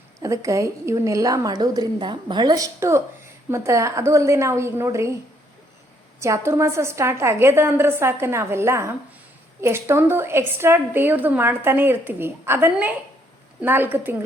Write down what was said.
ಅದಕ್ಕೆ ಇವನ್ನೆಲ್ಲ ಮಾಡೋದ್ರಿಂದ ಬಹಳಷ್ಟು. ಮತ್ತು ಅದು ಅಲ್ಲದೆ ನಾವು ಈಗ ನೋಡ್ರಿ, ಚಾತುರ್ಮಾಸ ಸ್ಟಾರ್ಟ್ ಆಗ್ಯದ ಅಂದ್ರೆ ಸಾಕು, ನಾವೆಲ್ಲ ಎಷ್ಟೊಂದು ಎಕ್ಸ್ಟ್ರಾ ದೇವ್ರದ್ದು ಮಾಡ್ತಾನೆ ಇರ್ತೀವಿ. ಅದನ್ನೇ 4 ತಿಂಗಳು.